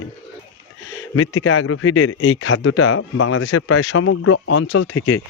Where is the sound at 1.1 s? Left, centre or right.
Left.